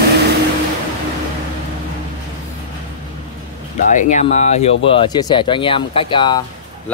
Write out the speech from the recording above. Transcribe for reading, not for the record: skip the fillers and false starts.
Đấy anh em, Hiếu vừa chia sẻ cho anh em cách.